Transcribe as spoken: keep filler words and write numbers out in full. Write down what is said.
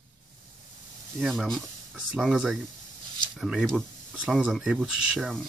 Yeah, man. As long as I am able, as long as I'm able to share, I'm